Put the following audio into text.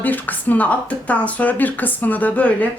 Bir kısmını attıktan sonra bir kısmını da böyle.